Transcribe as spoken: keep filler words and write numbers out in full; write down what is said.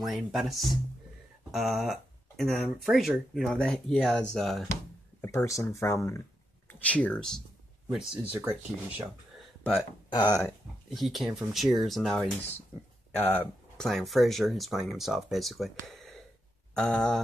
Lane Bennis. Uh, and then Frasier, you know, that he has uh, a person from Cheers, which is a great T V show. But uh, he came from Cheers, and now he's uh, playing Frasier. He's playing himself, basically. Uh,